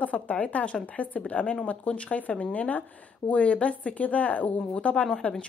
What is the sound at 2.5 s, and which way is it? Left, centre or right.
Speech, left.